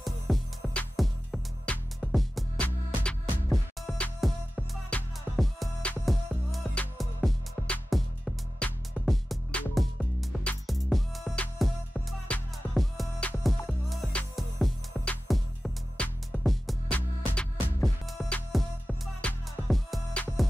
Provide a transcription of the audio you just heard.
(no speech)